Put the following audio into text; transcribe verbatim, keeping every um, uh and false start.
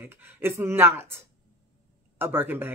It's not a Birkin bag.